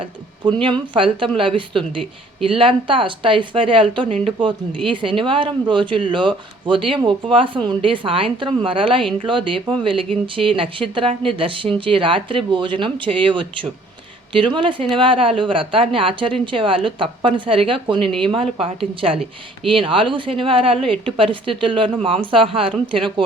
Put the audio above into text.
పుణ్యం ఫలితం లభిస్తుంది. ఇల్లంతా అష్ట ఐశ్వర్యాలతో నిండిపోతుంది. ఈ శనివారం రోజుల్లో ఉదయం ఉపవాసం ఉండి సాయంత్రం మరలా ఇంట్లో దీపం వెలిగించి నక్షత్రాన్ని దర్శించి రాత్రి భోజనం చేయవచ్చు. తిరుమల శనివారాలు వ్రతాన్ని ఆచరించే వాళ్ళు తప్పనిసరిగా కొన్ని నియమాలు పాటించాలి. ఈ 4 శనివారాల్లో ఎట్టి పరిస్థితుల్లోనూ మాంసాహారం తినకూడదు.